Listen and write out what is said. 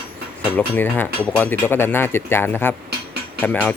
สำหรับรถคันนี้นะฮะอุปกรณ์ติดรถก็ด้านหน้า 7 จานนะครับ ถ้าไม่เอา